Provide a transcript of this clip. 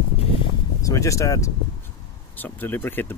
So we just add something to lubricate the